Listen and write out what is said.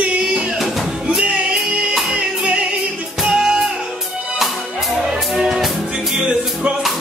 Man made the car to get us across.